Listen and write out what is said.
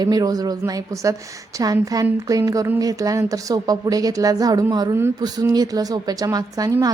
मी रोज रोज नाही पुसत. छान फॅन क्लीन करून घेतल्यानंतर सोफा पुढे घेतला, झाडू मारून पुसून घेतलं सोफ्याच्या मागचा आणि.